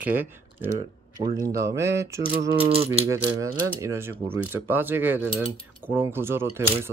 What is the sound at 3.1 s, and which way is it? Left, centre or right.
Speech, centre.